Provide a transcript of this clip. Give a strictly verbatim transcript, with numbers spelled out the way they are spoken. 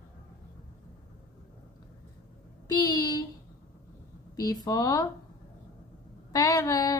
P. P for parrot.